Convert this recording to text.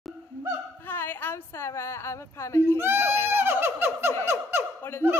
Hi, I'm Sarah. I'm a primate keeper here at Auckland Zoo, one of the